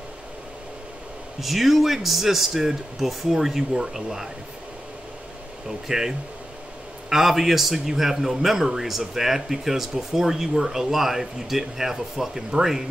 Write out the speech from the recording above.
You existed before you were alive. Okay? Obviously, you have no memories of that because before you were alive, you didn't have a fucking brain.